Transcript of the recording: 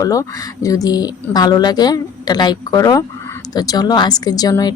যদি ভালো লাগে একটা লাইক করো। তো চলো আজকের জন্য।